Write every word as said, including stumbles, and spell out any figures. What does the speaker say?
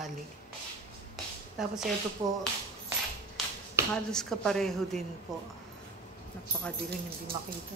Tapos ito po, halos kapareho din po. Napakadilim, hindi makita.